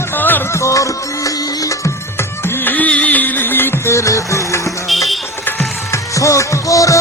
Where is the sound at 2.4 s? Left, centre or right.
Left.